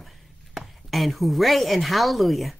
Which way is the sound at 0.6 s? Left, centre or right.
Centre.